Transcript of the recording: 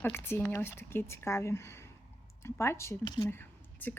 Акційні ось такі цікаві патчі. В них.